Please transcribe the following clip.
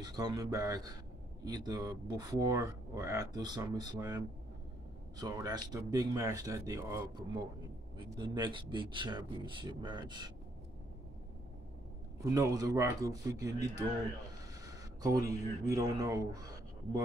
Is coming back either before or after SummerSlam. So that's the big match that they are promoting. Like the next big championship match. Who knows, The Rock will freaking dethrone Cody. We don't know. But